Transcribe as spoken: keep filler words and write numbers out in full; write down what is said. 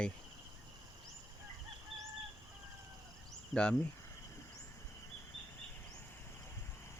Dami.